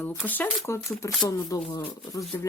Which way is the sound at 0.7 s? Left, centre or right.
Left.